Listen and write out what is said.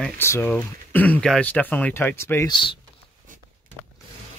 Right, so guys, definitely tight space.